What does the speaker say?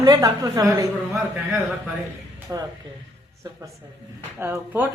Doctor family. குடும்பமாக இருக்காங்க, அதெல்லாம் குறையில்லை. Okay, super sir.